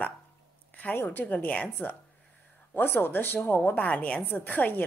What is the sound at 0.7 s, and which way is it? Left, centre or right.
A woman's voice, left.